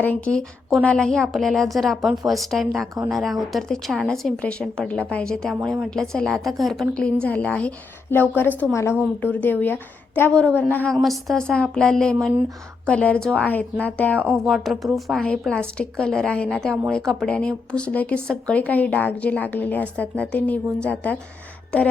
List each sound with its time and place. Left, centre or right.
0.0 s speech: left
0.9 s a woman's voice: centre
6.9 s a woman's voice: centre
8.7 s a woman's voice: left
9.2 s speech: left
10.3 s speech: centre
11.0 s a woman's voice: centre
11.4 s a woman's voice: centre
13.5 s speech: left
14.4 s a woman's voice: centre
15.3 s a woman's voice: centre